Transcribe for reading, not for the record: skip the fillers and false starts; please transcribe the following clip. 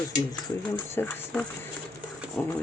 Розмішуємо це все. Ось.